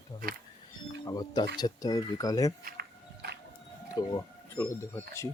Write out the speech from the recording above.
হবে, আবার তার ছাড়তে হবে বিকালে। তো চলো দেখাচ্ছি।